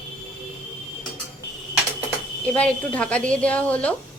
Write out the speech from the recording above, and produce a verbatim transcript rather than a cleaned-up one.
এবার একটু ঢাকা দিয়ে দেওয়া হলো।